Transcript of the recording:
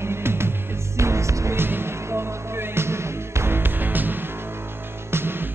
It seems to me a far greater.